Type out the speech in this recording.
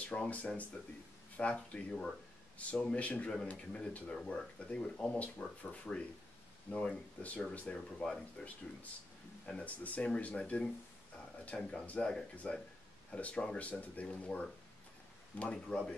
Strong sense that the faculty here were so mission-driven and committed to their work that they would almost work for free, knowing the service they were providing to their students. And that's the same reason I didn't attend Gonzaga, because I had a stronger sense that they were more money-grubbing.